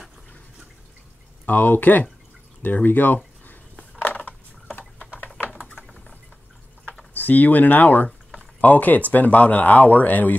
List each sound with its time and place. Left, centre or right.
1.4 s speech: left
4.0 s a sound: left
7.2 s speech: left